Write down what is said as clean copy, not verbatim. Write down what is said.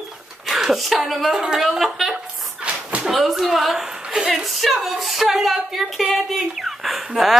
Shine them up real nice. Close them up and shove them straight up your candy. No.